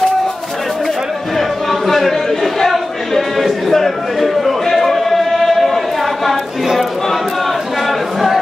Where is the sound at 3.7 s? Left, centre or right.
Centre.